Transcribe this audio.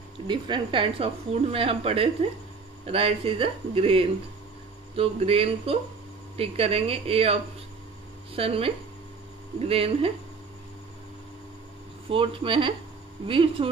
Different kinds of food में हम पढ़े थे rice is a grain, तो ग्रेन को टिक करेंगे, ए ऑप्शन में ग्रेन है। फोर्थ में है we should.